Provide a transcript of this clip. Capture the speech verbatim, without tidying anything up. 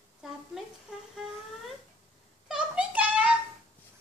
จับไหมคะ จับไหมคะ